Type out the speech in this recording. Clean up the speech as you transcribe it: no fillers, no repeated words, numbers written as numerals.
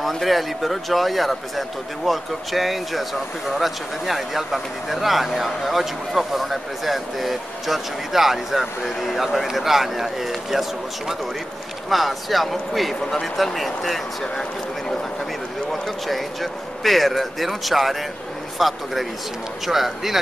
Andrea Libero Gioia, rappresento The Walk of Change, sono qui con Orazio Fergnani di Alba Mediterranea. Oggi purtroppo non è presente Giorgio Vitali, sempre di Alba Mediterranea e di Assoconsumatori, ma siamo qui fondamentalmente, insieme anche a Domenico Sancamillo di The Walk of Change, per denunciare un fatto gravissimo, cioè